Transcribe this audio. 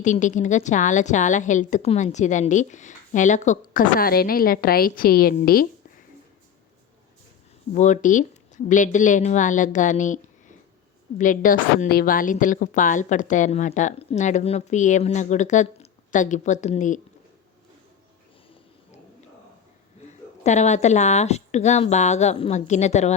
తింటే కనుక చాలా చాలా హెల్త్కు మంచిదండి. నెలకు ఒక్కసారైనా ఇలా ట్రై చేయండి. బోటి బ్లడ్ లేని వాళ్ళకి కానీ బ్లడ్ వస్తుంది, బాలింతలకు పాలు పడతాయి అన్నమాట. నడుము నొప్పి ఏమన్నా కూడా తగ్గిపోతుంది. తర్వాత లాస్ట్గా బాగా మగ్గిన తర్వాత.